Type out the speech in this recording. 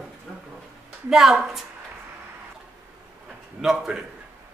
Nowt. Nothing.